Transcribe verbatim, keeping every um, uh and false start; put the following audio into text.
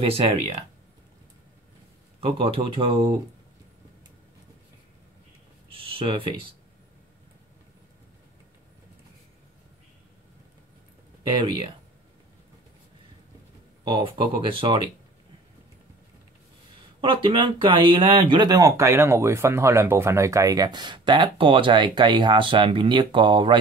Area 嗰個 total surface area of 嗰個嘅 solid。好啦，點樣計咧？如果你俾我計咧，我會分開兩部分去計嘅。第一個就係計下上邊呢一個 right。